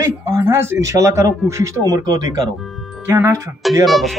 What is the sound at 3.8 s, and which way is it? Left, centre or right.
Speech, centre.